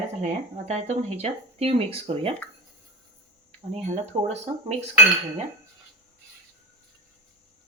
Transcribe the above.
झालं आहे. आता याच्यातून ह्याच्यात तीळ मिक्स करूया आणि ह्याला थोडंसं मिक्स करून घेऊया.